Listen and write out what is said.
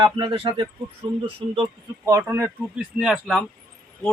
আপনাদের সাথে খুব সুন্দর সুন্দর কিছু কটনের টু পিস নিয়ে আসলাম।